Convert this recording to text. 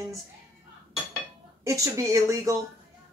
It should be illegal.